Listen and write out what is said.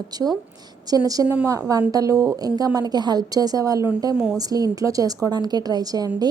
చిన్న చిన్న వంటలు ఇంకా మనకి హెల్ప్ చేసే వాళ్ళు ఉంటే మోస్ట్లీ ఇంట్లో చేసుకోవడానికి ట్రై చేయండి.